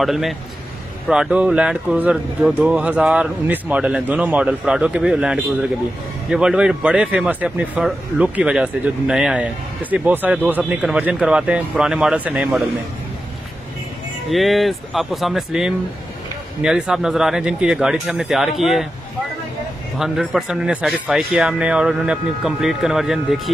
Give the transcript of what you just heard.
Model में। Prado land cruiser जो 2019 model है, दोनों मॉडल प्राडो के भी लैंड क्रूज़र के भी, ये वर्ल्ड वाइड बड़े फेमस है अपनी लुक की वजह से जो नए आए हैं। इसलिए बहुत सारे दोस्त अपनी कन्वर्जन करवाते हैं पुराने मॉडल से नए मॉडल में। ये आपको सामने सलीम नियाज़ी साहब नज़र आ रहे हैं जिनकी ये गाड़ी थी, हमने तैयार की है। 100% उन्हें सेटिस्फाई किया हमने और उन्होंने अपनी कंप्लीट कन्वर्जन देखी।